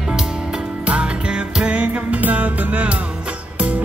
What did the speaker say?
I can't think of nothing else.